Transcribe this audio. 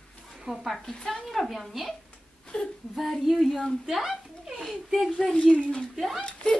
Chłopaki, co oni robią, nie? Wariują, tak? Tak wariują, tak?